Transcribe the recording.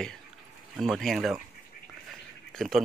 มันหมดแฮงแล้ว ขึ้นต้น